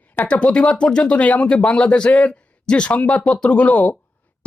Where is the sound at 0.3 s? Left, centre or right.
Left.